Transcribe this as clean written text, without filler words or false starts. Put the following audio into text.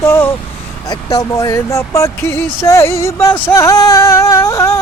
একটা ময়না পাখি সেই বাসা।